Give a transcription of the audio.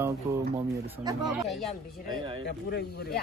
गाउँको मम्मीहरूसँग।